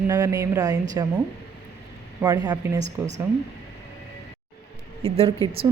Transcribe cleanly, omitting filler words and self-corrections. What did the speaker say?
చిన్నగా నేమ్ రాయించాము వాడి హ్యాపీనెస్ కోసం. ఇద్దరు కిడ్స్.